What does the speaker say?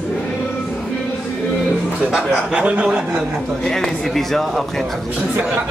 Et Ibiza après.